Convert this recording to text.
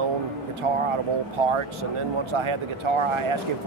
Own guitar out of old parts, and then once I had the guitar, I asked him